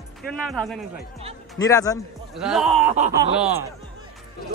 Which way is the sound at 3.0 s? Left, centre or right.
Centre.